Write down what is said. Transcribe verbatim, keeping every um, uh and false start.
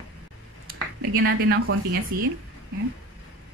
Lagyan natin ng konting asin. Ayan.